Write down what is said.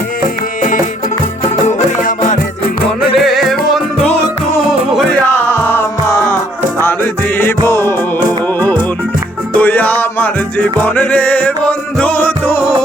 তুই আমার জীবন রে বন্ধু, তুই আমার জীবন, তুই আমার জীবন রে বন্ধু।